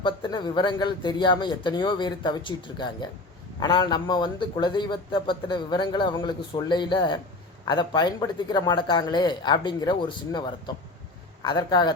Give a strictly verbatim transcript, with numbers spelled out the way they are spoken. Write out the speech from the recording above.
பற்றின விவரங்கள் தெரியாமல் எத்தனையோ பேர் தவிச்சிட்டு இருக்காங்க. ஆனால் நம்ம வந்து குலதெய்வத்தை பற்றின விவரங்களை அவங்களுக்கு சொல்லையில் அதை பயன்படுத்திக்கிற மாட்டக்காங்களே அப்படிங்கிற ஒரு சின்ன வருத்தம். அதற்காக.